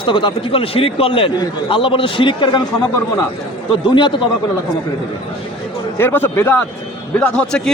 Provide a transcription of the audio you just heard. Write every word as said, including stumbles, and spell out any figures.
আপনি কি করলেন? শিরিক করলেন। আল্লাহ বলে শিরিককে আমি ক্ষমা করবো না, তো দুনিয়া তো তবা করলে আল্লাহ ক্ষমা করে দেবে। এরপর হচ্ছে বেদাত। বেদাত হচ্ছে কি?